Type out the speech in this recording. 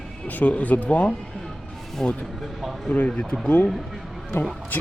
Що за два? От, ready to go. О,